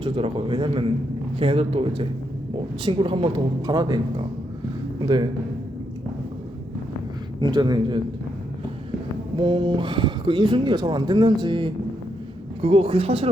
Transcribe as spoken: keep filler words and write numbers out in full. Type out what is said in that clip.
주더라고요. 왜냐면은 걔네들도 이제 뭐 친구를 한 번 더 팔아야 되니까. 근데 문제는 이제 뭐 그 인수인계가 잘 안 됐는지 그거 그 사실을.